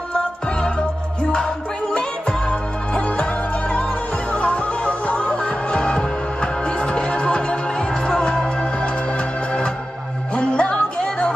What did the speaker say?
My pillow, you won't bring me down, and I'll get over you. These tears will get me through, and I'll get over.